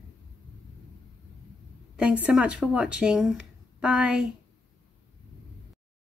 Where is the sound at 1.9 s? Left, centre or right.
Centre.